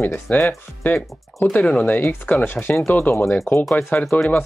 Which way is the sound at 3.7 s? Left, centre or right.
Left.